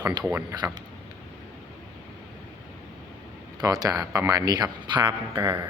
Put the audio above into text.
Control นะครับ ก็จะประมาณนี้ครับ ภาพ